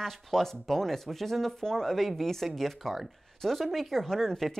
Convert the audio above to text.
Plus bonus, which is in the form of a Visa gift card. So this would make your $150